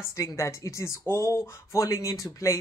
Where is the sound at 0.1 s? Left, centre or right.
Left.